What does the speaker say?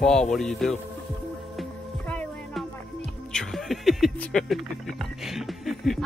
Fall, what do you do? Try land on my feet. Try.